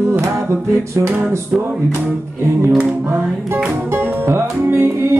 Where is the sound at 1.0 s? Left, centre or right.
Right.